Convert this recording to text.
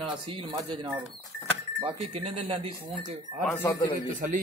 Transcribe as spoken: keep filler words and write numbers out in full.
اصیل مجھ ہے جناب۔ باقی کنے دن لیندی سون چ، ہر چیز پنج ست دن۔ تسلی۔